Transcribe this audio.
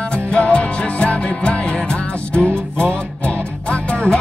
The coaches had me playing high school football. I grew